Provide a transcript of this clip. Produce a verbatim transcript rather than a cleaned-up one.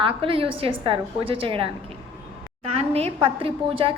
ఆకులు యూస్ చేస్తారు పూజ చేయడానికి. దాన్ని పత్రి పూజ.